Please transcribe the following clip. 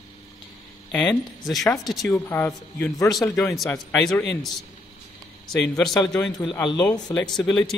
And the shaft tube have universal joints at either ends. The universal joint will allow flexibility.